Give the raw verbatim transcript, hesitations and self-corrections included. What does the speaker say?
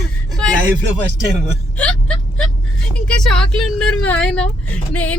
Life లో first time. ఇంకా shock లో ఉన్నారు మా ఆయన. నేను.